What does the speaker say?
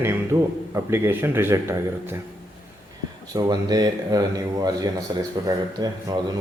ನಿಮ್ಮದು application reject ಆಗಿರುತ್ತೆ. So ಒಂದೇ ನೀವು ಅರ್ಜಿಯನ್ನು ಸಲ್ಲಿಸಬೇಕಾಗತ್ತೆ. ಅದನ್ನು.